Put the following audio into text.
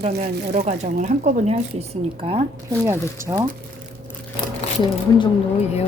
그러면 여러 과정을 한꺼번에 할 수 있으니까 편리하겠죠. 이렇게 5분 정도.